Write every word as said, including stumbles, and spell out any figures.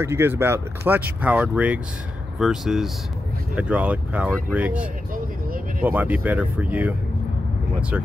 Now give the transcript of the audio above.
Talk to you guys about clutch powered rigs versus hydraulic powered rigs. What might be better for you in what circumstances.